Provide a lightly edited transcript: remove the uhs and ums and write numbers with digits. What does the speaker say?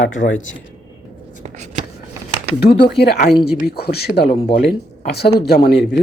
রয়েছে। দুদকের আইনজীবী খোরশেদ আলম বলেন, আসাদুজ্জামানের